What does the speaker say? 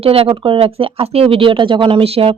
Record করে রাখছি। আজকে এই ভিডিওটা যখন আমি শেয়ার।